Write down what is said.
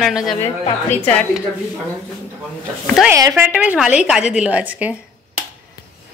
বানানো যাবে, পাপড়ি চাট। তো এয়ার ফ্রায়ারটা বেশ ভালোই কাজে দিল আজকে।